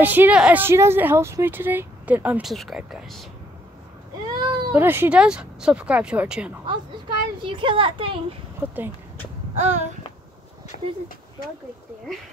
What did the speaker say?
If she doesn't help me today, then unsubscribe, guys. Ew. But if she does, subscribe to our channel. I'll subscribe if you kill that thing. What thing? There's a bug right there.